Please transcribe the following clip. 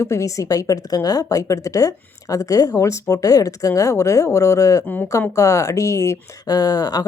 UPVC pipe எடுத்துக்கோங்க. Pipe எடுத்துகிட்டு அதுக்கு ஹோல்ஸ் போட்டு எடுத்துக்கோங்க. ஒரு ஒரு ஒரு முக்கா முக்கா அடி.